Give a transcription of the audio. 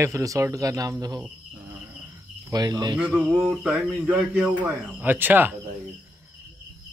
Resort का नाम देखो, वाइल्ड लाइफ। हमने तो वो टाइम एंजॉय किया हुआ है। अच्छा। बताइए।